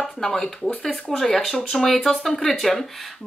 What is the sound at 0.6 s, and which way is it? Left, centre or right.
Speech, centre.